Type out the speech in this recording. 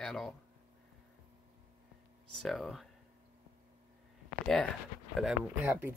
At all. So, yeah, but I'm happy.